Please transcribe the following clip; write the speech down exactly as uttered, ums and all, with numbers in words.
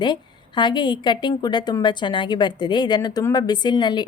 ಹಾಗೆ ಈ ಕಟ್ಟಿಂಗ್ ಕೂಡ ತುಂಬ ಚೆನ್ನಾಗಿ ಬರ್ತದೆ. ಇದನ್ನು ತುಂಬ ಬಿಸಿಲಿನಲ್ಲಿ.